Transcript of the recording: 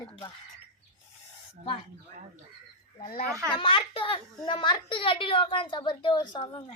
நல்லா. இந்த மரத்துக்கு அடியில் உக்காந்து சாப்பிட்றதே ஒரு சுகங்க.